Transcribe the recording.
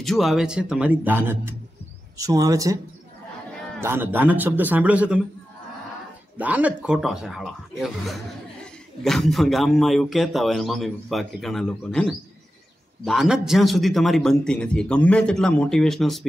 બીજું આવે છે તમારી દાનત. શું આવે છે? દાનત. દાનત શબ્દ સાંભળ્યો છે તમે? દાનત ખોટો છે હાળો, એવું ગામમાં એવું કહેતા હોય મમ્મી પપ્પા કે ઘણા લોકોને, હે ને. દાનત જ્યાં સુધી તમારી બનતી નથી, ગમે તેટલા મોટિવેશનલ.